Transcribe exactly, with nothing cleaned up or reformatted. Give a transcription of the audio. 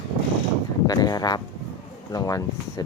ท่านก็ได้รับ รางวัล